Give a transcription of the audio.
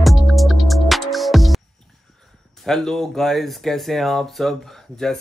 Hello guys, कैसे हैं आप सब? जैसे।